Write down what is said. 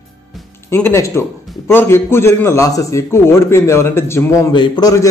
ఇంకా నెక్స్ట్ ఇప్పటివరకు ఎక్కువ జరిగిన లాసెస్, ఎక్కువ ఓడిపోయింది ఎవరంటే జింబాబ్వే. ఇప్పటివరకు.